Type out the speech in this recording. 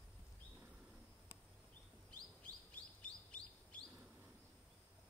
(no speech)